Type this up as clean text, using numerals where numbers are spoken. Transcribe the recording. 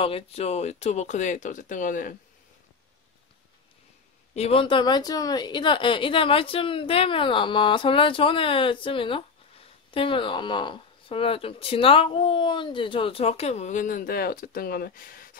하겠죠. 유튜버 크리에이터 어쨌든 간에. 이번 달 말쯤, 이달 말쯤 되면 아마 설날 전에쯤이나? 되면 아마 설날 좀 지나고인지 저도 정확히 모르겠는데 어쨌든 간에.